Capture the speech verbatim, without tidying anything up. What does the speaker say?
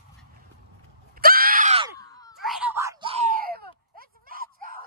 Good! Three to one game! It's Metro.